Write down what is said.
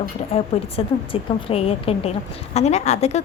പൊരിച്ചതും chicken fry ഒക്കെ ഉണ്ടായിരുന്നു. അങ്ങനെ അതൊക്കെ.